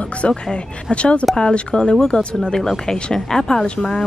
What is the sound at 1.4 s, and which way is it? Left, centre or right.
A woman's voice, left.